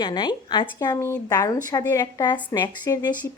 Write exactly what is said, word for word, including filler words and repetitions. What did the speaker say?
জানাই। আজকে আমি দারুণ স্বাদের একটা স্ন্যাক্সের রেসিপি।